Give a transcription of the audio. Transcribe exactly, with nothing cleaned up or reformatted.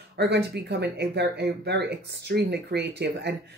Are going to becoming a very, a very extremely creative and